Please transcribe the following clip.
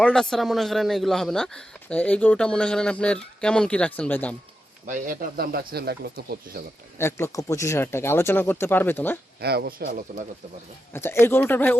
অল্ডার ছাড়া মনে করেন এগুলো হবে না। এই গরুটা মনে করেন আপনার কেমন কি রাখছেন ভাই দাম? ভাই এটার দাম রাখছেন 1,25,000 টাকা। 1,25,000 টাকা। আলোচনা করতে পারবে তো না? হ্যাঁ অবশ্যই আলোচনা করতে পারবে। আচ্ছা, এই গরুটার ভাই